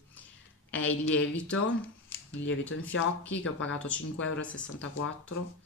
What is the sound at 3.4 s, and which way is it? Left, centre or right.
A woman's voice, left.